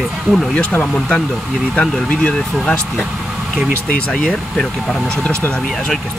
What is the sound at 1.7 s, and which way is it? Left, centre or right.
Speech, centre.